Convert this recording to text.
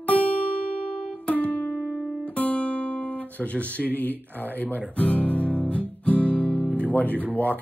So just C to E, A minor. If you want, you can walk.